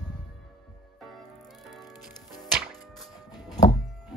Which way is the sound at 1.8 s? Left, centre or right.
Centre.